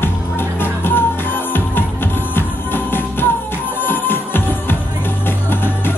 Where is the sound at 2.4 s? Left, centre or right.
Left.